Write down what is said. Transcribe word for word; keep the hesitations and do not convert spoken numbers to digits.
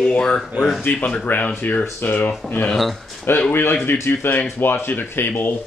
War. We're deep underground here, so, you know. Uh-huh. Uh, we like to do two things: watch either cable.